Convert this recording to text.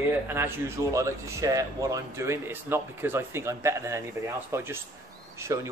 And as usual, I like to share what I'm doing. It's not because I think I'm better than anybody else, but I just showing you.